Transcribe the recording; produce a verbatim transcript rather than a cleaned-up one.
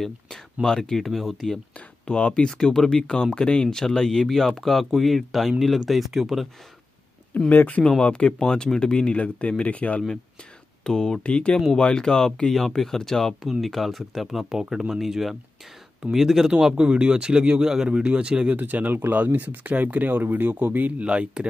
Market में होती है। तो आप इसके ऊपर भी काम करें, इंशाल्लाह ये भी आपका कोई टाइम नहीं लगता इसके ऊपर, मैक्सिमम आपके पाँच मिनट भी नहीं लगते मेरे ख्याल में। तो ठीक है, मोबाइल का आपके यहाँ पे ख़र्चा आप निकाल सकते हैं, अपना पॉकेट मनी जो है। तो उम्मीद करता हूँ आपको वीडियो अच्छी लगी होगी। अगर वीडियो अच्छी लगे तो चैनल को लाजमी सब्सक्राइब करें और वीडियो को भी लाइक करें।